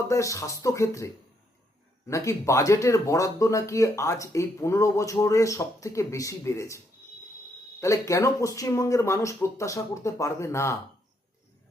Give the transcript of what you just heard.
স্বাস্থ্যক্ষেত্রে নাকি বাজেটের বরাদ্দ নাকি আজ এই 15 বছরে সব থেকে বেশি বেড়েছে। তাহলে কেন পশ্চিমবঙ্গের মানুষ প্রত্যাশা করতে পারবে না?